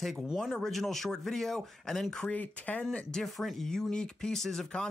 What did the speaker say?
Take one original short video and then create 10 different unique pieces of content.